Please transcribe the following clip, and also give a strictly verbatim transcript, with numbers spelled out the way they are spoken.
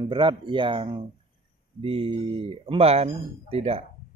Berat yang diemban tidak.